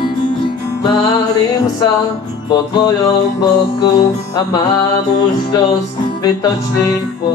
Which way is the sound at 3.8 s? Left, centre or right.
Centre.